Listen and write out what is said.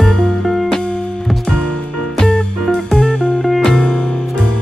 (no speech)